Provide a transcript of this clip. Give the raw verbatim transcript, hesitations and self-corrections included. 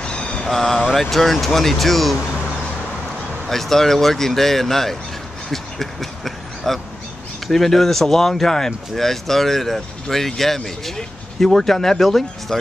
Uh, when I turned twenty-two, I started working day and night. So you've been doing this a long time. Yeah, I started at Grady Gammage. You worked on that building? Started.